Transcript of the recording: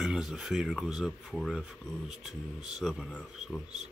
And as the fader goes up, 4F goes to 7F, so it's